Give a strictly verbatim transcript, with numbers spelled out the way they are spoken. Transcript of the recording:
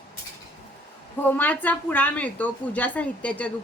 होमाचा पुडा मिळतो पूजा साहित्याच्या.